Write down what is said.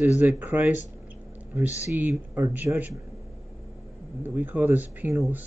Is that Christ received our judgment. We call this penal